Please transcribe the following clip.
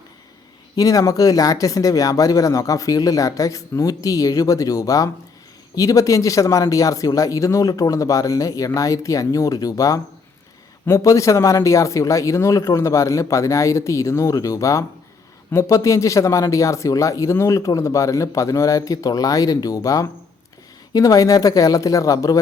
ഇനി നമുക്ക് ലാറ്റക്സിന്റെ വ്യാപാരി വില നോക്കാം. ഫീൽഡ് ലാറ്റക്സ് 170 രൂപ. 25% DRC ഉള്ള 200 ലിറ്റർ കൊള്ളുന്ന ബാരലിന് 8500 രൂപ. 30% DRC ഉള്ള 200 ലിറ്റർ കൊള്ളുന്ന ബാരലിന് 10,200 രൂപ. 35% DRC ഉള്ള 200 ലിറ്റർ കൊള്ളുന്ന ബാരലിന് 11,900 രൂപ. ഇന്ന് വൈകുന്നേരത്തെ കേരളത്തിലെ റബ്ബർ വില.